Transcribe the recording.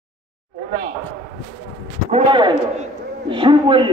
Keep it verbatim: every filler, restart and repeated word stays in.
On a Cohen, Gilles Boyer.